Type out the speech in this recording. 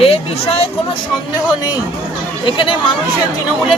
এ বিষয়ে কোনো সন্দেহ নেই। এখানে মানুষের তৃণমূলের।